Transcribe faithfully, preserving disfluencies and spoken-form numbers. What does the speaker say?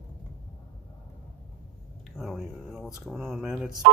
I don't even know what's going on, man. It's